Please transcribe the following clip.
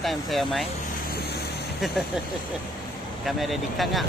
Time saya mai. Kami ada di Kangar.